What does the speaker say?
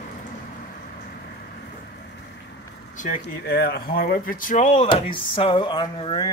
Check it out, Highway Patrol, that is so unreal.